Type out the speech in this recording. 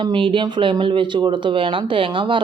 Medium ഫ്ലെയിമിൽ വെച്ച് കൊടുത്ത് വേണം തേങ്ങ.